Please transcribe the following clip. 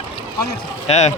হ্যাঁ।